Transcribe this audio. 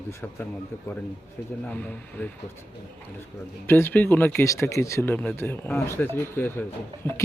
2 সপ্তাহের মধ্যে করেনি, সেই জন্য আমরা রেড করছি, অ্যারেস্ট করার জন্য। স্পেসিফিক ওনার কেসটা কী ছিল এমনিতে? হ্যাঁ, স্পেসিফিক কেস হয়েছে।